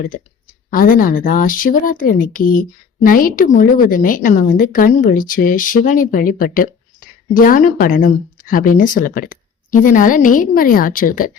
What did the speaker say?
அதனாலதான் சிவராத்திரி அன்னைக்கு நைட்டு முழுவதுமே நம்ம கண் விழிச்சு சிவனை வழிபட்டு தியானம் பண்ணணும் அப்படின்னு சொல்லப்படுது. இதனால நேர்மறை ஆற்றல்கள்.